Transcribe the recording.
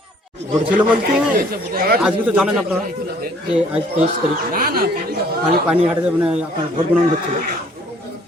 ঘটছিল বলতে আজকে তো জানেন আপনারা যে আজ 23 তারিখ পানিহাটিতে মানে আপনার ভোট গণনা হচ্ছিল।